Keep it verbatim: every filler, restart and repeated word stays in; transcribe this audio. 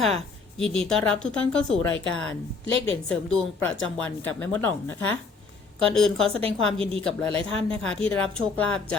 ค่ะ ยินดีต้อนรับทุกท่านเข้าสู่รายการเลขเด่นเสริมดวงประจำวันกับแม่มดหน่องนะคะ ก่อนอื่นขอแสดงความยินดีกับหลาย ๆ ท่านนะคะ ที่ได้รับโชคลาภจาก